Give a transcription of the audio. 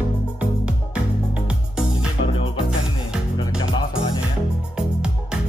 Ini baru 20% nih, udah kencang banget suaranya ya.